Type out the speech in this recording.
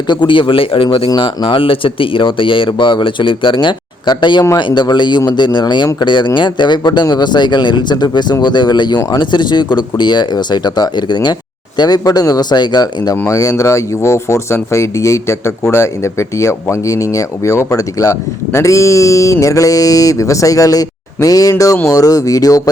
இருக்கக்கூடிய விலை அப்படின்னு பார்த்தீங்கன்னா 4,25,000 ரூபாய் விலை சொல்லியிருக்காருங்க. கட்டாயமாக இந்த விலையும் வந்து நிர்ணயம் கிடையாதுங்க. தேவைப்படும் விவசாயிகள் நேரில் சென்று பேசும்போது விலையும் அனுசரித்து கொடுக்கக்கூடிய விவசாயிட்ட தான் இருக்குதுங்க. தேவைப்படும் விவசாயிகள் இந்த மகேந்திரா யுவோ 475 DI tractor கூட இந்த பெட்டியை வாங்கி நீங்கள் உபயோகப்படுத்திக்கலாம். நன்றி நேர்களே, விவசாயிகளே. மீண்டும் ஒரு வீடியோ.